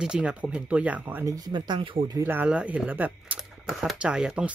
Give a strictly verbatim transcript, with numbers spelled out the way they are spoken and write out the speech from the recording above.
จริงๆอะผมเห็นตัวอย่างของอันนี้ที่มันตั้งโชว์ที่ร้านแล้วเห็นแล้วแบบประทับใจอะต้อง